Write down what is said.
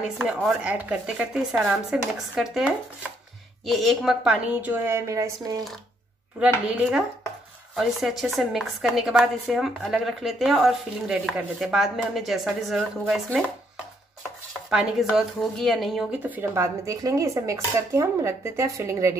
इसमें और ऐड करते करते इसे आराम से मिक्स करते हैं। ये एक मग पानी जो है मेरा इसमें पूरा ले लेगा और इसे अच्छे से मिक्स करने के बाद इसे हम अलग रख लेते हैं और फिलिंग रेडी कर लेते हैं। बाद में हमें जैसा भी ज़रूरत होगा, इसमें पानी की ज़रूरत होगी या नहीं होगी तो फिर हम बाद में देख लेंगे। इसे मिक्स करके हम रख देते हैं, फिलिंग रेडी।